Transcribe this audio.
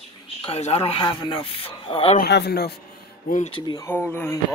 Cause I don't have enough room to be holding.